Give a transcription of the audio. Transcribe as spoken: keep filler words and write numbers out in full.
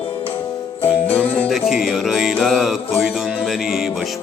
Gönlümdeki yarayla koydun beni baş.